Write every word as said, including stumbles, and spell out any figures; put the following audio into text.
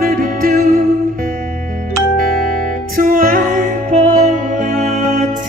Do to wipe all our